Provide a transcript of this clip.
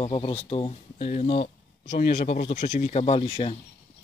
Po prostu no, żołnierze po prostu przeciwnika bali się.